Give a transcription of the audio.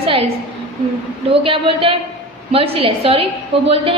वो क्या बोलते हैं, मर्सीलेस, सॉरी, वो बोलते हैं।